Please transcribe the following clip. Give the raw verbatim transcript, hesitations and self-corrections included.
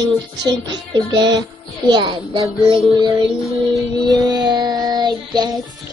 Yeah, the.